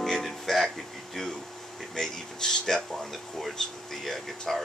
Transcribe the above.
And in fact, if you do, it may even step on the chords that the guitar